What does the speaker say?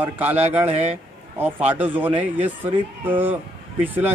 और कालागढ़ है और फाटो जोन है, ये सिर्फ पिछला